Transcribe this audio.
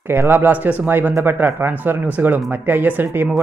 കേരള ബ്ലാസ്റ്റേഴ്സുമായി ബന്ധപ്പെട്ട ട്രാൻസ്ഫർ ന്യൂസുകളും മറ്റ് ISL ടീമുകൾ.